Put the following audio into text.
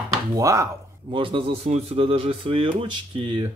Вау! Можно засунуть сюда даже свои ручки.